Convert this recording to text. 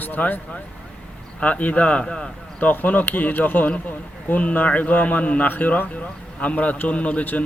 আইদা, তখনও কি যখন কুন্না ইযামান নাখিরা, আমরা চূর্ণ বিচূর্ণ।